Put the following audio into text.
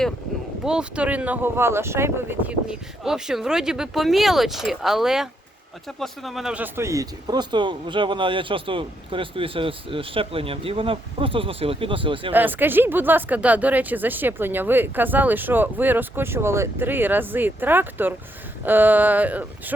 Болт вторинного вала, шайби від'їбні. В общем, вроде бы по мелочи, але. А ця пластина в мене вже стоїть. Просто вже вона, я часто користуюся щепленням, і вона просто зносилась, підносилась. Я вже Скажіть, будь ласка, да, до речі, за щеплення. Ви казали, що ви розкочували три рази трактор. Що